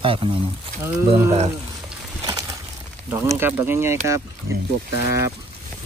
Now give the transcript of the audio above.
ไปขนาดนั้น เบิ่งครับ ดอกนึงครับ ดอกใหญ่ๆ ครับ เห็ดปวกตาบ